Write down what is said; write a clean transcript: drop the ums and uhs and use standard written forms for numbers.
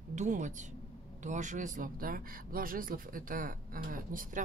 Думать. Два жезлов, да. Два жезлов — это, несмотря